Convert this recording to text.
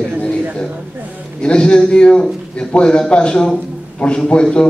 Kirchnerista. Y en ese sentido, después de las PASO, por supuesto,